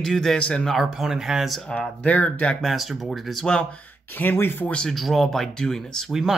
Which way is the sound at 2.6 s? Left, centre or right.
Centre.